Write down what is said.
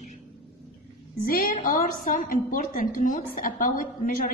There are some important notes about measuring.